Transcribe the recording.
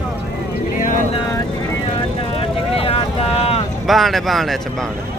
बाणे बाणे, अच्छा बाणे।